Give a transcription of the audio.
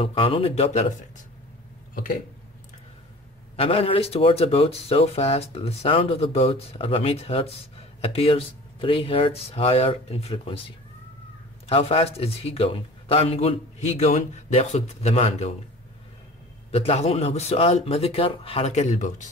قانون ال Doppler effect. Okay. A man hurries towards a boat so fast that the sound of the boat 400 Hz appears 3 Hz higher in frequency. How fast is he going? طبعا نقول he going ده يقصد the man going. بتلاحظون انه بالسؤال ما ذكر حركة لل boat.